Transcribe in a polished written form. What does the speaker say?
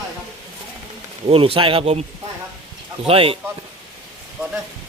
โอ้ ลูกชายครับผม ลูกชาย ก่อนนะ